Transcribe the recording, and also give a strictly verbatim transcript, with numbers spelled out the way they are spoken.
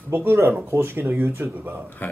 僕らの公式の YouTube が。